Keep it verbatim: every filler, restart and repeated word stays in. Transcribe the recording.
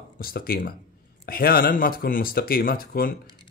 مستقيمة. أحيانا ما تكون مستقيمة، تكون.